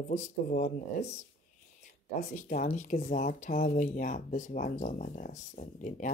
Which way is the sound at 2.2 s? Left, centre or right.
Left.